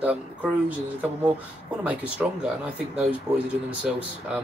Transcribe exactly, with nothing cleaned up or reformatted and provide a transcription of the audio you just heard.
Um, Cruz, and there's a couple more. We want to make us stronger, and I think those boys are doing themselves um,